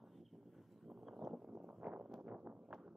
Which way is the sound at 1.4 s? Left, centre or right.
Right.